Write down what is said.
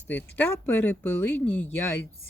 Та перепелині яйця.